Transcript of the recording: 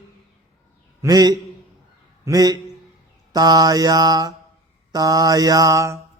မေ မေ သာယာ သာယာ။